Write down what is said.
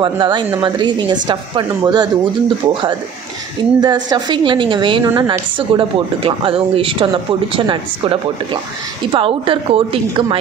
வந்தால் தான் இந்த மாதிரி நீங்கள் ஸ்டஃப் பண்ணும்போது அது உதிர்ந்து போகாது. இந்த ஸ்டஃபிங்கில் நீங்கள் வேணும்னா நட்ஸு கூட போட்டுக்கலாம், அது உங்கள் இஷ்டம் தான். பிடிச்ச நட்ஸ் கூட போட்டுக்கலாம். இப்போ அவுட்டர் கோட்டிங்க்கு.